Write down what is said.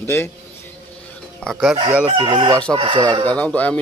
Agar dia lebih leluasa berjalan, karena untuk ayam.